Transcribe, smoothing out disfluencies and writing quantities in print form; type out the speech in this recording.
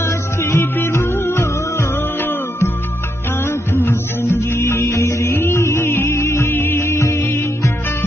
Bibirmu, aku sendiri.